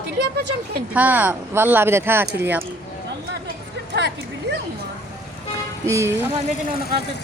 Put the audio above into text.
Tatil yapacağım kendime. Ha vallahi bir de tatil yap. Vallahi 9 gün tatil biliyor musun? İyi. Ama Medine onu kaldır.